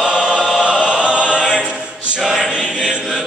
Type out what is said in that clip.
Shining in the